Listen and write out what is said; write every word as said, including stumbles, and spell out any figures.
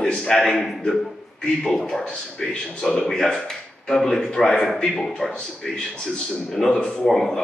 Is adding the people participation so that we have public-private people participation. It's an, another form.